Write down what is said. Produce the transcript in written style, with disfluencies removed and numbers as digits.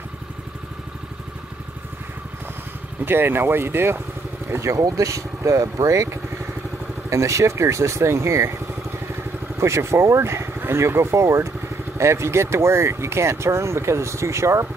Okay, now what you do is you hold the brake, and the shifter's this thing here. Push it forward, and you'll go forward. And if you get to where you can't turn because it's too sharp,